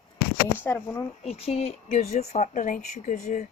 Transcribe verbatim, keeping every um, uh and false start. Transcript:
Gençler, bunun iki gözü farklı renk. Şu gözü.